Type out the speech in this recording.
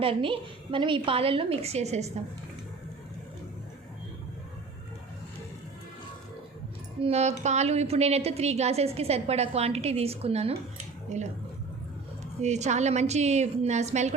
పౌడర్ని మనం ఈ పాలల్లో మిక్స్ చేసేస్తాం. పాలు ఇప్పుడు నేనైతే 3 గ్లాసెస్కి సరిపడా క్వాంటిటీ తీసుకున్నాను. ఇలా ఇది చాలా మంచి స్మెల్.